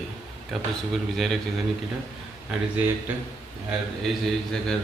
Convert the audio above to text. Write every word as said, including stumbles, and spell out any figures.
কাপড় চোপড় ভিজাই রাখছে জানি কিটা। আর এই যে একটা, আর এই যে এই জায়গার।